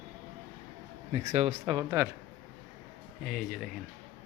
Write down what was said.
দেখছো অবস্থা পর্দার, এই যে দেখেন।